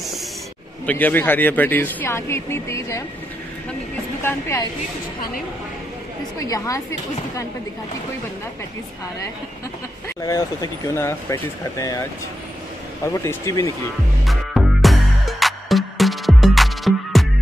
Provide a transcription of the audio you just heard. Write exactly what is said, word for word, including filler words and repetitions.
प्रज्ञा भी खा रही है पैटीज। इसकी आंखें इतनी तेज है। हम इस दुकान पे आए थे कुछ खाने, तो इसको यहाँ से उस दुकान पर दिखा कि कोई बंदा पैटीज खा रहा है। लगा और सोचा कि क्यों ना पैटीज खाते हैं आज, और वो टेस्टी भी निकली।